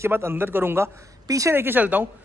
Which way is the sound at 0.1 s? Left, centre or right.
Right.